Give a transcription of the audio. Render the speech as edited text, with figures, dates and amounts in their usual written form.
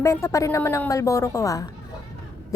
Benta pa rin naman ang Marlboro ko ah.